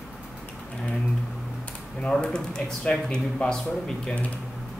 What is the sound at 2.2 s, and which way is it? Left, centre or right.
Speech, centre.